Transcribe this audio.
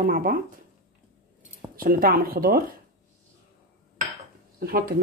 مع بعض عشان نطعم الخضار. نحط.